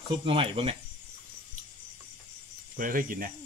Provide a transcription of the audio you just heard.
ซุปหน่อไม้เบิ่งแหน่ ผู้ใดเคยกินแหน่